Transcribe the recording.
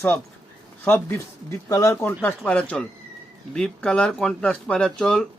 সব deep deep colour contrast পায়রাচল, deep colour contrast পায়রাচল।